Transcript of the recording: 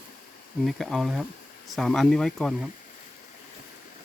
อันนี้ก็เอาแล้วครับ3 อันนี้ไว้ก่อนครับ